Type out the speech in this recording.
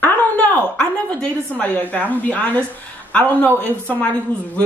I don't know. I never dated somebody like that. I'm gonna be honest. I don't know if somebody who's